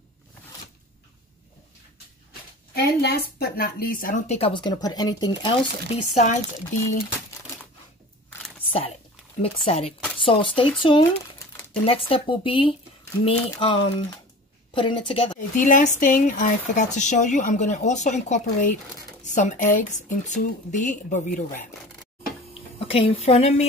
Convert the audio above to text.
And last but not least, I don't think I was going to put anything else besides the salad, mixed salad. So stay tuned. The next step will be me putting it together. The last thing I forgot to show you, I'm going to also incorporate some eggs into the burrito wrap. Okay, in front of me,